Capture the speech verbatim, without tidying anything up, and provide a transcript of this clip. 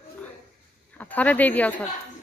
ଆଉ ଥରେ ଦେଇଦିଅ, ଆଉ ଥରେ।